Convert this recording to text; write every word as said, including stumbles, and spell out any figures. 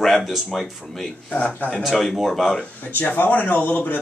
Grab this mic from me and tell you more about it. But Jeff, I want to know a little bit.